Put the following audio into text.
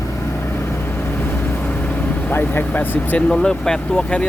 ไล่แท็ก 80 เซน roller 8 ตัว carrier.